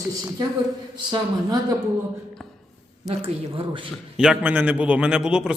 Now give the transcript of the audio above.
Сентябрь саме треба було на Київ гроші. Як мене не було? Мене було просто.